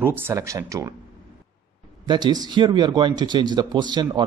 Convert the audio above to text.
Group selection tool. That is, here we are going to change the position or